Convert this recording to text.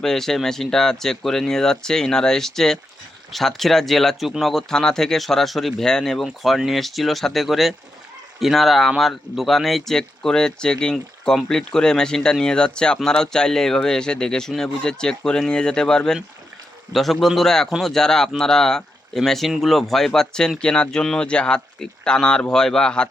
এসে মেশিনটা চেক করে নিয়ে যাচ্ছে। এনারা এসছে সাতক্ষীরা জেলা চুকনগর থানা থেকে, সরাসরি ভ্যান এবং খড় নিয়ে এসেছিলো সাথে করে। ইনারা আমার দোকানেই চেক করে চেকিং কমপ্লিট করে মেশিনটা নিয়ে যাচ্ছে। আপনারাও চাইলে এভাবে এসে দেখে শুনে বুঝে চেক করে নিয়ে যেতে পারবেন। দর্শক বন্ধুরা, এখনও যারা আপনারা এই মেশিনগুলো ভয় পাচ্ছেন কেনার জন্য, যে হাত টানার ভয় বা হাত